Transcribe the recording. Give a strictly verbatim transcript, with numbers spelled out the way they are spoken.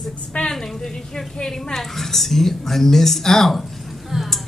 Expanding. Did you hear Katie Mack? See, I missed out.